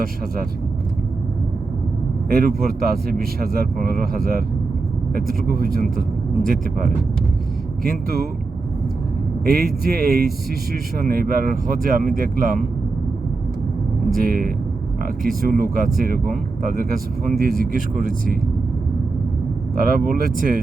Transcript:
10,000, এর উপর তো আছে 20,000, 15,000, এতটুকু পর্যন্ত যেতে পারে। কিন্তু এই যে এই সিচুয়েশন, এবার হজে আমি দেখলাম যে কিছু লোক আছে এরকম, তাদের কাছে ফোন দিয়ে জিজ্ঞেস করেছি, তারা বলেছে।